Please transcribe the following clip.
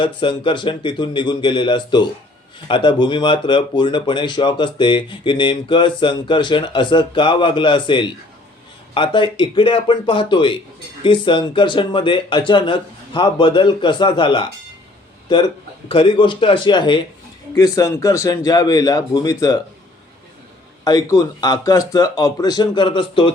संकर्षण तिथून निघून गेलेला असतो. आता भूमी मात्र पूर्णपणे शॉक असते की नेमकं संकर्षण असं का वागलं असेल. आता इकडे आपण पाहतोय की संकर्षणमध्ये अचानक हा बदल कसा झाला. तर खरी गोष्ट अशी आहे की संकर्षण ज्या वेळेला भूमीचं ऐकून आकाशचं ऑपरेशन करत असतो.